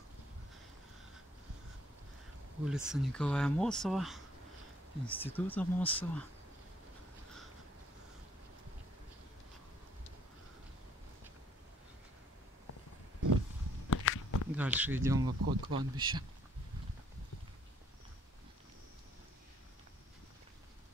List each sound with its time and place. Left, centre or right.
2.6 s speech: centre
13.8 s walk: left
14.5 s speech: centre